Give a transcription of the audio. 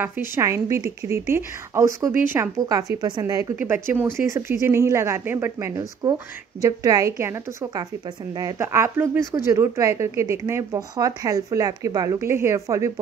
काफ़ी शाइन भी दिख रही थी और उसको भी शैम्पू काफ़ी पसंद आया, क्योंकि बच्चे मोस्टली ये सब चीज़ें नहीं लगाते हैं, बट मैंने उसको जब ट्राई किया ना तो उसको काफ़ी पसंद आया। तो आप लोग भी इसको ज़रूर ट्राई करके देखना है, बहुत हेल्पफुल है आपके बालों के लिए, हेयर फॉल भी।